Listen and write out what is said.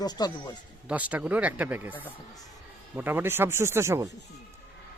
10টা দেবো আজকে। 10টা গরুর একটা প্যাকেজ। একটা প্যাকেজ। মোটামুটি সব সুস্থ সবল।